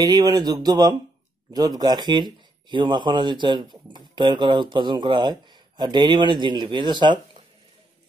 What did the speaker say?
Dairy মানে দুগ্ধ পাম, য'ত গাখীৰ, ঘিউ, মাখন আদি তৈয়াৰ কৰা, উৎপাদন কৰা হয়। আৰু ডায়েৰী মানে দিনলিপি। এতিয়া চাওক।